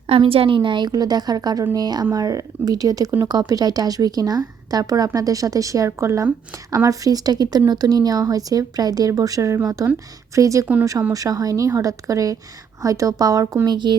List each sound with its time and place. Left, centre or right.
0.2 s a woman's voice: right
13.7 s speech: right